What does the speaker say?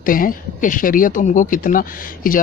हैं कि शरीयत उनको कितना।